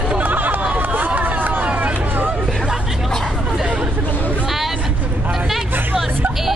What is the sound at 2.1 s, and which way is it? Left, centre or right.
Hubbub, right.